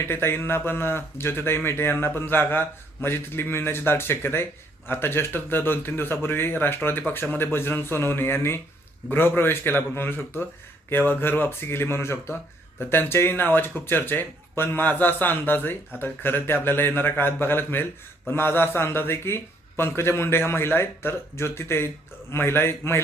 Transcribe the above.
मेटेताईंना पण, ज्योतिताई मेटे यांना पण जागा म्हणजे तिथली मिळण्याची दाट शक्यता आहे. आता जस्ट 2-3 दिवसापूर्वी राष्ट्रवादी पक्षामध्ये बजरंग सोनवणे यांनी गृहप्रवेश केला आपण म्हणू शकतो किंवा घर वापसी केली म्हणू शकतो. तर त्यांच्याही नावाची खूप चर्चा आहे. पण माझा असा अंदाज आहे, आता खरं ते आपल्याला येणाऱ्या काळात बघायलाच मिळेल, पण माझा असा अंदाज आहे की पंकजा मुंडे ह्या महिला आहेत, तर ज्योतिताई महिला.